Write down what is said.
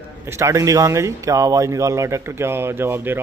Starting दिखाएंगे जी, क्या आवाज़ निकाल रहा है ट्रैक्टर, क्या जवाब दे रहा।